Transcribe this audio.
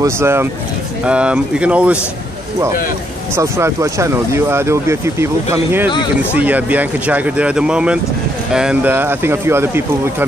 You can always, well, subscribe to our channel. There will be a few people coming here. You can see Bianca Jagger there at the moment, and I think a few other people will come.